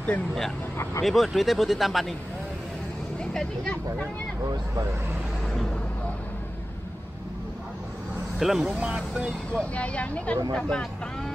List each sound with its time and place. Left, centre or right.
1.0 s speech: centre
8.4 s speech: centre
9.5 s speech: centre